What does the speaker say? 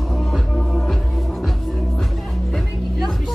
Demek ki hiçbir